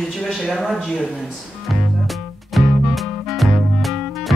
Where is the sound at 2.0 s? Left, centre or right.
Centre.